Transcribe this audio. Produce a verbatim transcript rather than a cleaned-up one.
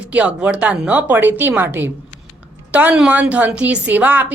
કે અગવડતા ન પડે તે માટે તન મન ધનથી સેવા આપી.